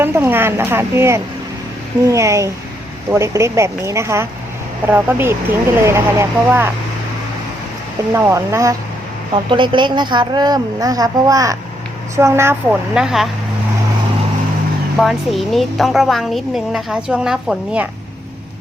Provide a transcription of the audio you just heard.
ริ่มทำงานนะคะเพื่อน นี่ไงตัวเล็กๆแบบนี้นะคะ เราก็บีบทิ้งไปเลยนะคะเนี่ยเพราะว่า เป็นหนอนนะคะหนอนตัวเล็กๆนะคะ เริ่มนะคะ เพราะว่า ช่วงหน้าฝนนะคะ บอนสีนี่ต้องระวังนิดนึงนะคะ ช่วงหน้าฝนเนี่ย